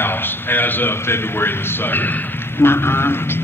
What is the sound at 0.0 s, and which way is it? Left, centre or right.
A man's voice, left.